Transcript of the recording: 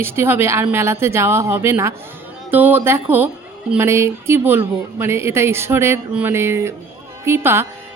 বৃষ্টি হবে আর মেলাতে যাওয়া হবে না। তো দেখো মানে কি বলবো, মানে এটা ঈশ্বরের মানে কৃপা।